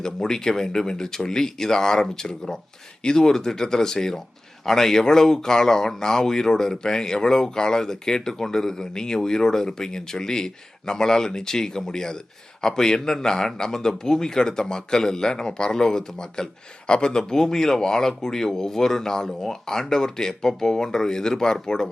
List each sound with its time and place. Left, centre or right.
0.0 s a man's voice: centre